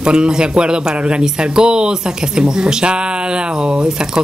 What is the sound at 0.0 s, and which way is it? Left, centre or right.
Speech, right.